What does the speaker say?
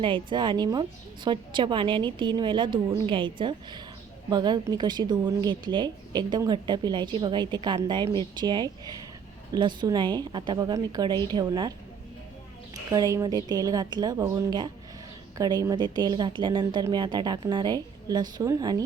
द्यायचं आणि मग स्वच्छ पाण्याने 3 वेळा धुवून घ्यायचं. बघा मी कशी धुवून घेतले, एकदम घट्ट पिलायची. बघा इथे कांदा आहे, मिरची आहे, लसूण आहे. आता बघा मी कढई ठेवणार. कढईमध्ये तेल घातलं, बघून घ्या. कढईमध्ये तेल घातल्यानंतर मी आता टाकणार आहे लसूण आणि.